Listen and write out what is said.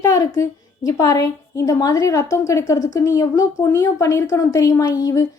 இருக்கு. இங்கே பாரு, இந்த மாதிரி ரத்தம் கிடைக்கிறதுக்கு நீ எவ்வளோ புண்ணியம் பண்ணியிருக்கணும் தெரியுமா ஈவு?